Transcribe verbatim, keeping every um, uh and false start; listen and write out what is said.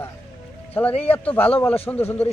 শালার এই এত ভালো ভালো সুন্দর সুন্দর।